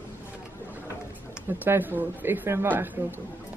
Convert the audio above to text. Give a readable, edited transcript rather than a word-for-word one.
Ik twijfel. Ik vind hem wel echt heel tof.